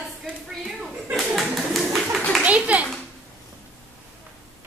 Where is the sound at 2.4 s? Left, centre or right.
Right.